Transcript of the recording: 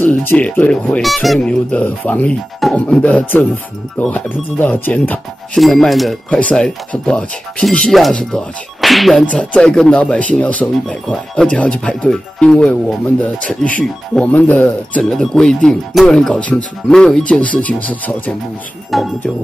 世界最会吹牛的防疫，我们的政府都还不知道检讨。现在卖的快筛是多少钱？PCR 是多少钱？居然在跟老百姓要收100块，而且还要去排队，因为我们的程序、我们的整个的规定，没有人搞清楚，没有一件事情是超前部署，我们就。